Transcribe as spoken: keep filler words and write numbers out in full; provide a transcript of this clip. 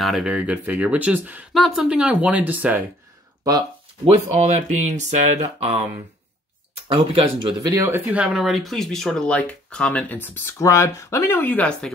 Not a very good figure, which is not something I wanted to say. But with all that being said, um, I hope you guys enjoyed the video. If you haven't already, please be sure to like, comment, and subscribe. Let me know what you guys think.